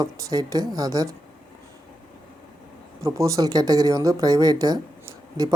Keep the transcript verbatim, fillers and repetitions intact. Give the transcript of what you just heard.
Site other. Proposal category வந்து private.